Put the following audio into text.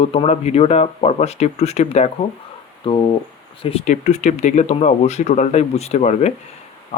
তো তোমরা ভিডিওটা পরপর step two step দেখো, তো সেই step two step দেখলে তোমরা অবশ্যই টোটালটাই বুঝতে পারবে।